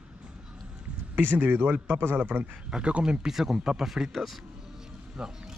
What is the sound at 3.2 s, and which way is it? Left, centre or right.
Speech, centre.